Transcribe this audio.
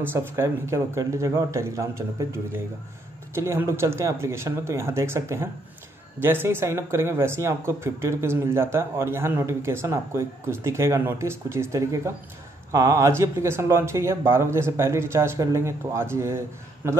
Subscribe नहीं किया तो कर लीजिएगा और टेलीग्राम चैनल पर जुड़ जाएगा। तो चलिए हम लोग चलते हैं एप्लीकेशन में। तो यहाँ देख सकते हैं जैसे ही साइन अप करेंगे वैसे ही आपको 50 रुपीज़ मिल जाता है और यहाँ नोटिफिकेशन आपको एक कुछ दिखेगा, नोटिस कुछ इस तरीके का। हाँ, आज ही एप्लीकेशन लॉन्च हुई है, 12 बजे से पहले रिचार्ज कर लेंगे तो आज मतलब।